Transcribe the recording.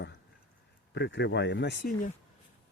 Прикриваємо насіння.